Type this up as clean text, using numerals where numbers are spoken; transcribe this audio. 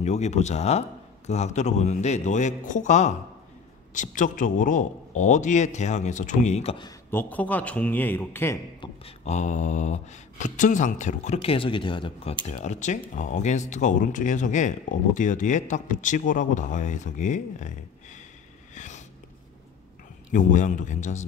여기 보자. 그 각도로 보는데 너의 코가 직접적으로 어디에 대항해서 종이, 그러니까 너 코가 종이에 이렇게 붙은 상태로 그렇게 해석이 돼야 될 것 같아요. 알았지? Against가 오른쪽 해석에 어디 어디에 딱 붙이고라고 나와요, 해석이. 예. 요 모양도 괜찮습니다.